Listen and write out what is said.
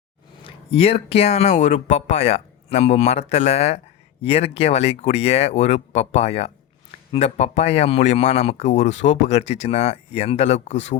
இயற்கையான ஒரு பப்பாயா, நம்ம மரத்தில் இயற்கையாக விளையக்கூடிய ஒரு பப்பாயா. இந்த பப்பாயா மூலிமா நமக்கு ஒரு சோப்பு கிடச்சிச்சின்னா எந்த அளவுக்கு.